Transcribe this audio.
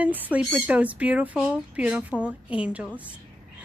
And sleep with those beautiful, beautiful angels.